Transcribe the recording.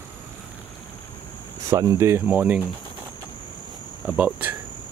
Sunday morning, about